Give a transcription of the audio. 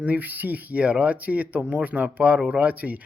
Не всіх є рації, то можна пару рацій.